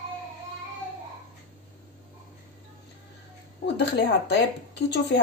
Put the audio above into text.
ودخليها طيب. كي تشوفيها.